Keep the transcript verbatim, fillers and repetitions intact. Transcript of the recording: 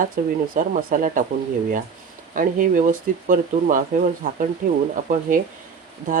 चवीनुसार मसाला टाकून घेऊया आणि हे व्यवस्थित परतून वाफेवर झाकण ठेवून आपण हे दहा.